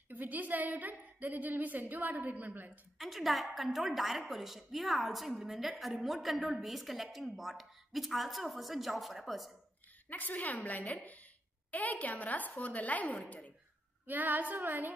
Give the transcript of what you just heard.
If it is diluted, then it will be sent to water treatment plant. And to control direct pollution, we have also implemented a remote control waste collecting bot, which also offers a job for a person. Next, we have implemented AI cameras for the live monitoring. We are also planning